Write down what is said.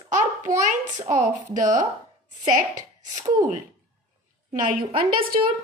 or points of the set school. Now you understood.